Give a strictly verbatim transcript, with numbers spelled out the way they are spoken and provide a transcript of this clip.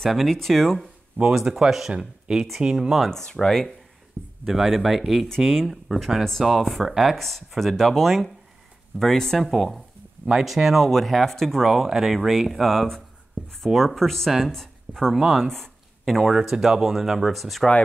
seventy-two, what was the question? eighteen months, right? Divided by eighteen, we're trying to solve for X for the doubling. Very simple. My channel would have to grow at a rate of four percent per month in order to double in the number of subscribers.